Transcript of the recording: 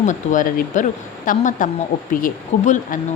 ಮತ್ತು ವರರಿಬ್ಬರು ತಮ್ಮ ತಮ್ಮ ಒಪ್ಪಿಗೆ ಕುಬುಲ್ ಅನ್ನು.